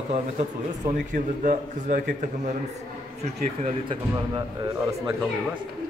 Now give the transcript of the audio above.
Katılıyoruz. Son 2 yıldır da kız ve erkek takımlarımız Türkiye finali takımlarına arasında kalıyorlar.